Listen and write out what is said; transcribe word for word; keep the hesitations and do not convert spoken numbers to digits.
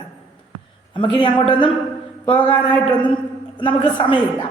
നമുക്കിനി അങ്ങോട്ടൊന്നും പോകാനായിട്ടൊന്നും നമുക്ക് സമയമില്ല.